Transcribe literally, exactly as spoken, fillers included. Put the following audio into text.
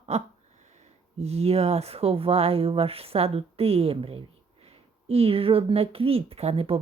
Я сховаю ваш сад у темряві, і жодна квітка не